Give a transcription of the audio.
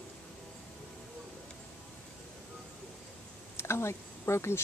I like broken.